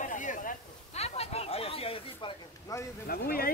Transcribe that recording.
Ahí así, para que nadie se... La bulla ahí.